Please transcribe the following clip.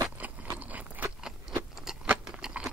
(no speech)